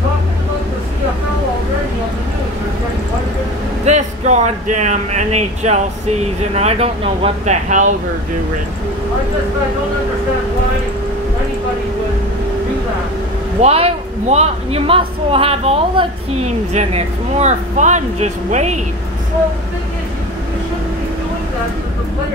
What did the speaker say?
Talking about the CFL already on the news. They're getting quite a bit of news. This goddamn NHL season, I don't know what the hell they're doing. I don't understand why anybody would do that. Why? You must well have all the teams in it. It's more fun. Just wait. Well, the thing is, you shouldn't be doing that to the players.